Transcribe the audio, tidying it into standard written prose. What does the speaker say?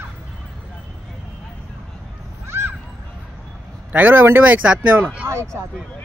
Tiger भाई, बंटी भाई, एक साथ में हो ना। हाँ, एक साथ में।